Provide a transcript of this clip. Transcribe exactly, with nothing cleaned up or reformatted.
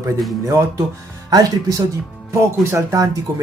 Europei del duemilaotto, altri episodi poco esaltanti come